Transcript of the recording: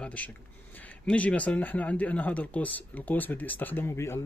بهذا الشكل. نيجي مثلا نحن عندي أنا هذا القوس بدي استخدمه.